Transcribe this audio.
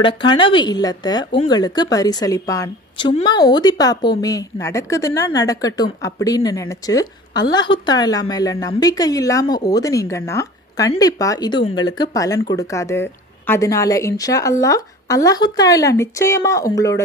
கனவு இல்லத்தை உங்களுக்கு பரிசளிப்பான். சும்மா ஓதி பார்ப்போமே, நடக்குதுன்னா நடக்கட்டும் அப்படின்னு நினைச்சு அல்லாஹு தஆலா மேல நம்பிக்கை இல்லாம ஓதுனீங்கன்னா கண்டிப்பா இது உங்களுக்கு பலன் கொடுக்காது. அதனால இன்ஷா அல்லாஹ் அல்லாஹு தஆலா நிச்சயமா உங்களோட